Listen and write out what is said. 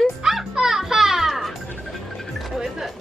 Ah, ha, ha. Oh, is it?